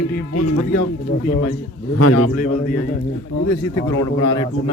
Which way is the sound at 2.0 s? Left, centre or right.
Left.